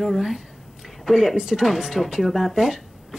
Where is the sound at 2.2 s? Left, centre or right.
Centre.